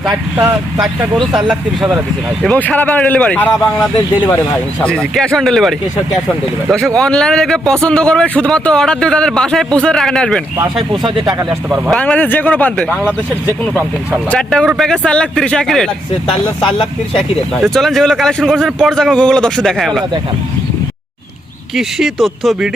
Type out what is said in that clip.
চারটা গরু 4,30,000 দিছি ভাই। এবং সারা বাংলা ডেলিভারি। সারা বাংলাদেশ ডেলিভারি ভাই ইনশাআল্লাহ। জি, cash on delivery. Cash on delivery. দর্শক অনলাইনে দেখবে, পছন্দ করবে, শুধুমাত্র অর্ডার দেবে, তাদের বাসায় পৌঁছে টাকা নিয়ে আসবেন। বাসায় পৌঁছা দিয়ে টাকা নিয়ে আসতে পারবো ভাই। বাংলাদেশের যে কোনো প্রান্তে। বাংলাদেশের যে কোনো প্রান্তে ইনশাআল্লাহ। চারটা গরুর প্যাকেজ 4,30,000 একই রেট। 4,30,000 একই রেট ভাই। তো চলেন, যেগুলো কালেকশন করছেন পর্যায়ক্রমে গরুগুলো দর্শক দেখাই আমরা। ইনশাআল্লাহ দেখান। কৃষি তথ্য বিডি।